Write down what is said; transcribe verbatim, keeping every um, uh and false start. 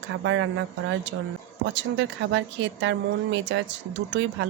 খাবার রান্না করার জন্য। পছন্দের খাবার খেয়ে তার মন মেজাজ দুটোই ভালো।